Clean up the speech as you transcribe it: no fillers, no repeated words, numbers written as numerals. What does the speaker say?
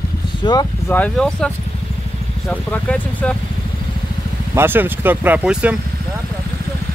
Все, завелся. Сейчас прокатимся. Машиночку только пропустим. Да, пропустим.